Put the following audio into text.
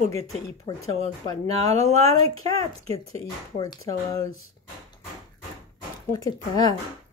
Get to eat Portillo's, but not a lot of cats get to eat Portillo's. Look at that.